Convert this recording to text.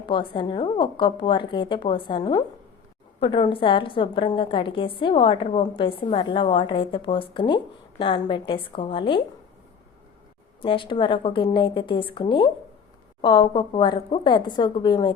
పోసాను. ఒక కప్పు వరకు అయితే పోసాను. ఇప్పుడు 2 సార్లు శుభ్రంగా కడిగేసి వాటర్ పంపేసి మరలా వాటర్ అయితే పోసుకుని నానబెట్టేసుకోవాలి. నెక్స్ట్ మరొక గిన్నె అయితే తీసుకుని పావు కప్పు వరకు పెద్ద సగ్గు బియ్యం.